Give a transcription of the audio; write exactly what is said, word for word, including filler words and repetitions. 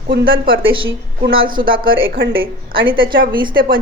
कुंदन परदेशी, कुणाल सुधाकर एखंडे आणि त्याच्या वीस ते.